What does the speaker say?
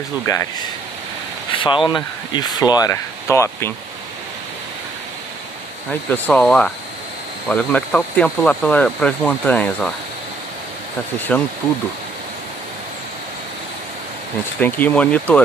Lugares. Fauna e flora. Top, hein? Aí, pessoal, ó. Olha como é que tá o tempo lá pras montanhas, ó. Tá fechando tudo. A gente tem que ir monitorando.